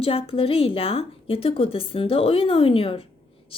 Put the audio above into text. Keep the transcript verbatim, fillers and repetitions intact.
Oyuncaklarıyla yatak odasında oyun oynuyor.